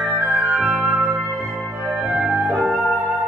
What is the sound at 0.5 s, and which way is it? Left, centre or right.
Flute, centre.